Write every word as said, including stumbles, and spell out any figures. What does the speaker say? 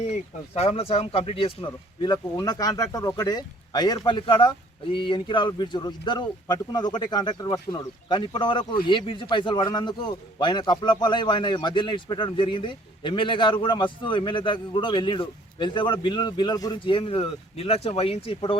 సగంలో సగం కంప్లీట్ చేసుకున్నారు. వీళ్ళకు ఉన్న కాంట్రాక్టర్ ఒకడే. అయ్యర్పల్లి కాడ ఈ ఎనికిరాల బ్రిడ్జ్ ఇద్దరు పట్టుకున్నది ఒకటే కాంట్రాక్టర్ పట్టుకున్నాడు. కానీ ఇప్పటి వరకు ఏ బ్రిడ్జ్ పైసలు పడనందుకు ఆయన కప్పులపాలై ఆయన మధ్యలో ఇడిచిపెట్టడం జరిగింది. ఎమ్మెల్యే గారు కూడా మస్తు ఎమ్మెల్యే దగ్గర కూడా వెళ్ళిండు. వెళ్తే కూడా బిల్లులు బిల్లుల గురించి ఏమి నిర్లక్ష్యం వహించి ఇప్పటి.